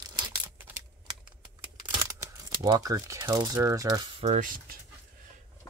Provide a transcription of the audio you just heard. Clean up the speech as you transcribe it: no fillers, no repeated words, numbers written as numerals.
Walker Kelser is our first.